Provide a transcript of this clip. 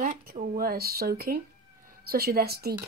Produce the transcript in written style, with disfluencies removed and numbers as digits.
Deck, or where it's soaking, especially the SD.